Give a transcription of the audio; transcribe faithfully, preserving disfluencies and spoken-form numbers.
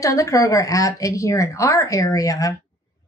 On the Kroger app, and here in our area,